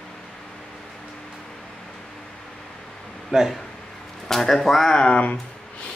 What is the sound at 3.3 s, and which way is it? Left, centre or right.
Speech, centre.